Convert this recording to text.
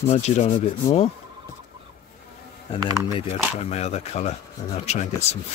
Smudge it on a bit more, and then maybe I'll try my other colour, and I'll try and get some